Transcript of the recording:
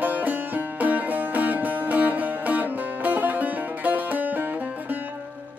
(no speech)